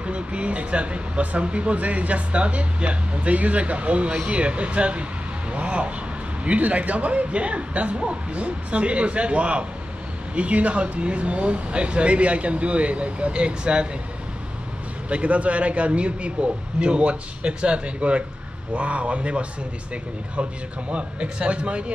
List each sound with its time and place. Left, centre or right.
0.0 s speech: right
15.0 s speech: right
20.9 s speech: right